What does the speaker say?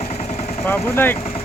Babu Naik.